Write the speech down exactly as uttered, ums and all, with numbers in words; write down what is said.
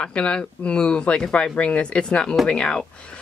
Not gonna move, like if I bring this, it's not moving out.